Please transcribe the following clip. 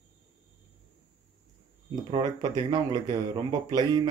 இந்த ப்ராடக்ட் பார்த்தீங்கன்னா உங்களுக்கு ரொம்ப ப்ளைனாக.